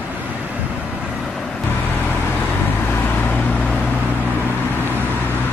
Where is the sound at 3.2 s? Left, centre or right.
Left.